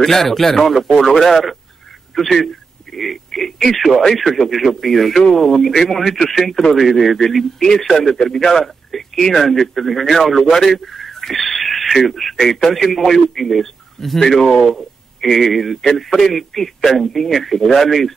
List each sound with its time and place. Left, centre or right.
0.0 s a man's voice: centre
14.4 s speech: centre